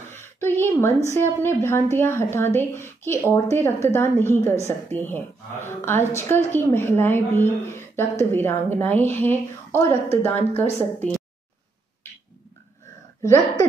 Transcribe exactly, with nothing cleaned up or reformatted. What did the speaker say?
तो ये मन से अपने भ्रांतियां हटा दें कि औरतें रक्तदान नहीं कर सकती हैं। आजकल की महिलाएं भी रक्त वीरांगनाएं हैं और रक्तदान कर सकती हैं। रक्त।